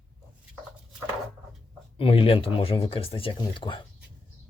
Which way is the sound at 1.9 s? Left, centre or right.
Left.